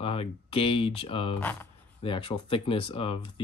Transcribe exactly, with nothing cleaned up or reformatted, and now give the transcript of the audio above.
uh, gauge of the actual thickness of the